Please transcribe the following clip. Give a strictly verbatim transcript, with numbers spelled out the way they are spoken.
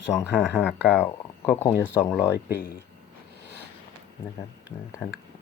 สองห้าห้าเก้า ก็คงจะสองร้อยปี นะครับท่าน